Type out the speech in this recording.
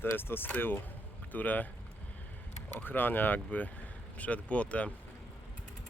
To jest to z tyłu, które ochrania jakby przed błotem.